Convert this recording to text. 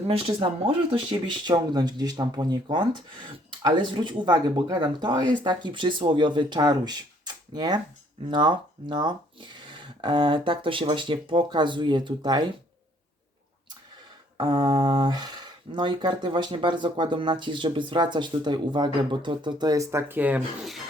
Mężczyzna może to z siebie ściągnąć gdzieś tam poniekąd, ale zwróć uwagę, bo gadam, to jest taki przysłowiowy czaruś, nie? No, no. Tak to się właśnie pokazuje tutaj. No i karty właśnie bardzo kładą nacisk, żeby zwracać tutaj uwagę, bo to jest takie.